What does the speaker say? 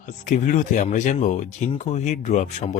আজকে ভিডিওতে আমরা জানবো জিনকোভিট ড্রপ সম্পর্কে।